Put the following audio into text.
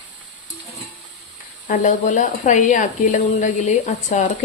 നല്ലതുപോലെ ഫ്രൈ ആക്കിയില്ലെന്നുണ്ടെങ്കിൽ അച്ചാർ.